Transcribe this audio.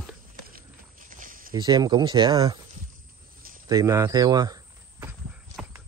Thì xem cũng sẽ tìm theo.